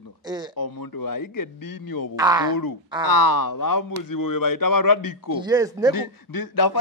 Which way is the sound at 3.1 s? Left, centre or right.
Left.